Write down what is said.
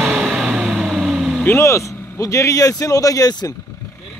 Yunus, bu geri gelsin, o da gelsin.